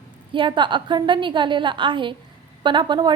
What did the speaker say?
हे आता अखंड निघालेलं आहे, पण आपण.